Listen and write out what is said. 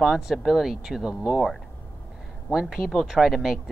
Responsibility to the Lord. When people try to make